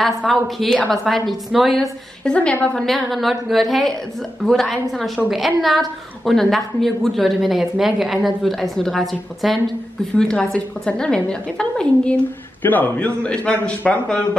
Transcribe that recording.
Es war okay, aber es war halt nichts Neues. Jetzt haben wir aber von mehreren Leuten gehört, hey, es wurde einiges an der Show geändert. Und dann dachten wir, gut Leute, wenn da jetzt mehr geändert wird als nur 30%, gefühlt 30%, dann werden wir auf jeden Fall nochmal hingehen. Genau, wir sind echt mal gespannt, weil